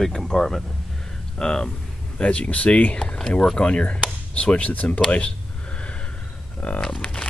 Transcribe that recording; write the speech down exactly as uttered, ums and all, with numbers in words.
Big compartment. Um, as you can see, they work on your switch that's in place. Um,